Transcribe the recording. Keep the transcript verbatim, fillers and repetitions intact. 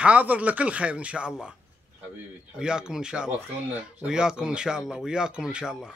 حاضر لكل خير ان شاء الله. حبيبي، حبيبي. وياكم ان شاء الله. شرفتونا. وياكم ان شاء الله، وياكم ان شاء الله.